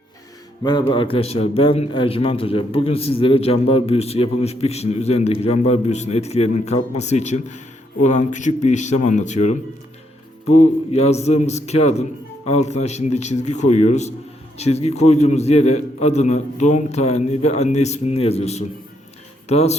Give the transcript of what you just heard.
Merhaba arkadaşlar, ben Ercüment Hoca. Bugün sizlere cambar büyüsü yapılmış bir kişinin üzerindeki cambar büyüsünün etkilerinin kalkması için olan küçük bir işlem anlatıyorum. Bu yazdığımız kağıdın altına şimdi çizgi koyuyoruz. Çizgi koyduğumuz yere adını, doğum tarihini ve anne ismini yazıyorsun. Daha